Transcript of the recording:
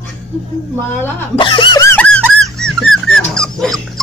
Malam.